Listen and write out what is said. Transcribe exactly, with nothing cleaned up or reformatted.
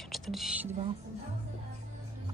czterdzieści dwa.